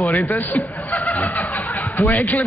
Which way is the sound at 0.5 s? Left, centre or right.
Left.